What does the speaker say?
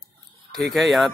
ठीक है, यहाँ।